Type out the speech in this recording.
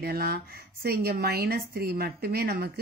விடலாம். ஸோ இங்கே -3 மட்டுமே நமக்கு.